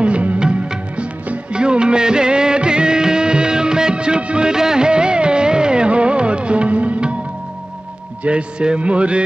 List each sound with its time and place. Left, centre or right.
0.0 s music: right
0.9 s music of bollywood: right
8.2 s speech: right